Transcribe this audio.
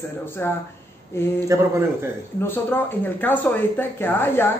O sea, ¿qué proponen ustedes? Nosotros, en el caso este, que haya